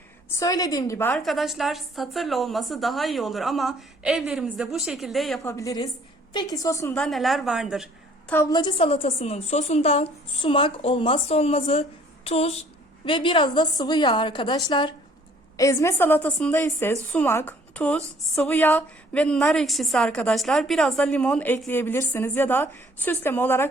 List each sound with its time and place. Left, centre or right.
0.3 s a woman's voice: centre
5.4 s a woman's voice: centre
8.3 s a woman's voice: centre